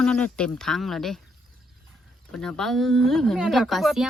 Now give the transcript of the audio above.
นั่นเลยเต็มถังแล้วเด้ เพิ่นน่ะว่าเอ้ยเหมือนกับปลาเสีย